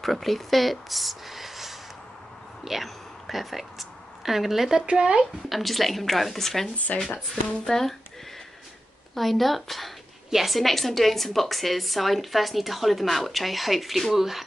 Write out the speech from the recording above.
Properly fits. Yeah, perfect. And I'm gonna let that dry. I'm just letting him dry with his friends, so that's them all there, lined up. Yeah, so next I'm doing some boxes. So I first need to hollow them out, which I hopefully will.